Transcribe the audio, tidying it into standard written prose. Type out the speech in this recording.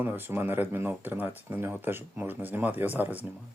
Ось у мене Redmi Note 13, на нього теж можна знімати, я зараз знімаю.